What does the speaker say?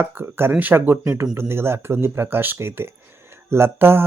Current shock కొట్టినట్టు ఉంటుంది కదా, అట్లుంది ప్రకాష్కి అయితే. లత.